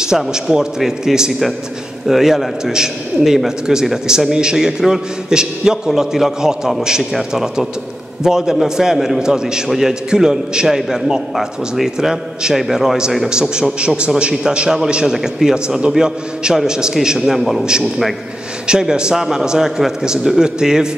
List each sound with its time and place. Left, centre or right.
0.0 s a man's voice: centre
18.7 s a man's voice: centre